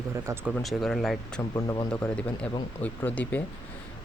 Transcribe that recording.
ঘরে কাজ করবেন সেই ঘরের লাইট সম্পূর্ণ বন্ধ করে দিবেন এবং ওই প্রদীপে।